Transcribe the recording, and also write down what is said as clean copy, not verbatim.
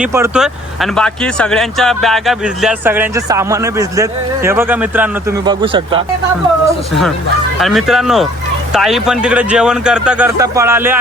पडतोय आणि बाकी सगळ्यांच्या बॅगा भिजल्या, सगळ्यांचे सामान भिजलेत. हे बघा मित्रांनो, तुम्ही बघू शकता. आणि मित्रांनो, ताई पण तिकडे जेवण करता करता पळाले.